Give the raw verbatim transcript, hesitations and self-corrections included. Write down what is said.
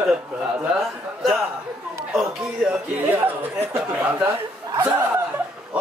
Это правда? Да. Okie dokie yo. Это правда? Да.